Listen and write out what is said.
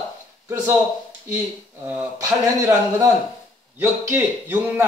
그래서 이 팔현이라는 것은 역기, 육나,